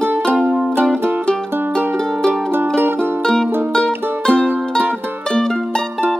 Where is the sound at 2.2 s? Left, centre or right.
Right.